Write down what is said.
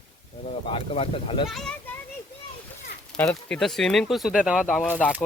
हे बघा, बारकं बारकं झालं. आता तिथं स्विमिंग पूल सुद्धा आहे, आम्हाला दाखव.